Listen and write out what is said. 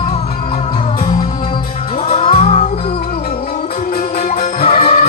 老祖。